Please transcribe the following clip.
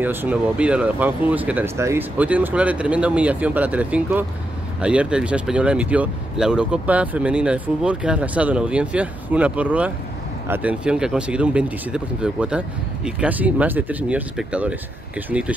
A un nuevo vídeo, lo de Juanjus, ¿qué tal estáis? Hoy tenemos que hablar de tremenda humillación para Telecinco. Ayer Televisión Española emitió la Eurocopa Femenina de Fútbol, que ha arrasado en audiencia con una prórroga, atención, que ha conseguido un 27% de cuota y casi más de 3 millones de espectadores, que es un hito.